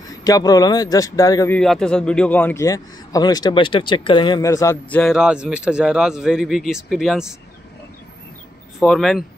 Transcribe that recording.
क्या प्रॉब्लम है। Just direct अभी आते साथ वीडियो को ऑन किए हैं, हम लोग step by step check करेंगे। मेरे साथ Jayraj, mister Jayraj, very big experience foreman.